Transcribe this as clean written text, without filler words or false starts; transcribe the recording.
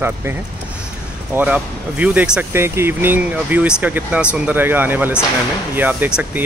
साथ में है। और आप व्यू देख सकते हैं कि इवनिंग व्यू इसका कितना सुंदर रहेगा आने वाले समय में, ये आप देख सकते हैं।